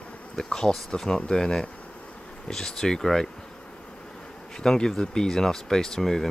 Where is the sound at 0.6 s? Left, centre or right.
Centre.